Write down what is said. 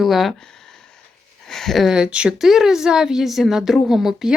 4 зав'язі, на другому 5.